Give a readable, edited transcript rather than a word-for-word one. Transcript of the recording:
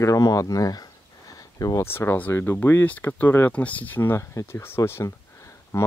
Громадные. И вот сразу и дубы есть, которые относительно этих сосен.